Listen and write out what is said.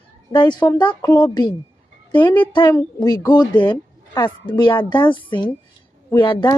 That is from that clubbing. That anytime we go there, as we are dancing, we are dancing.